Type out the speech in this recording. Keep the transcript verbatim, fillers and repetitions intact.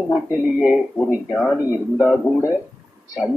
வீட்டிலேயே ஒரு ஞானி இருந்தா கூட.